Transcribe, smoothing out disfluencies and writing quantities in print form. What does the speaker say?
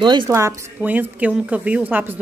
Dois lápis pro Enzo, porque eu nunca vi os lápis do